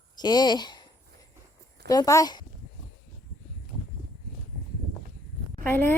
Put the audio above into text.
โอเค เดินไป ไปแล้